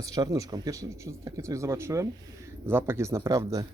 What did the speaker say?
Z czarnuszką. Pierwszy takie coś zobaczyłem. Zapach jest naprawdę